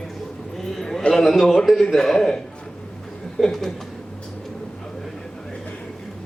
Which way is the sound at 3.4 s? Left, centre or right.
Centre.